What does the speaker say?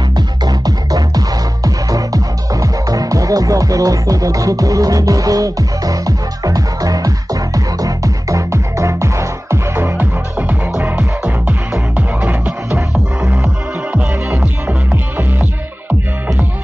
До конца второго сета 4 минуты.